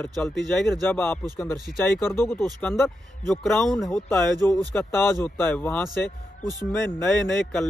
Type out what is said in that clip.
चलती जाएगी। जब आप उसके अंदर सिंचाई कर दोगे तो उसके अंदर जो क्राउन होता है, जो उसका ताज होता है, वहां से उसमें नए नए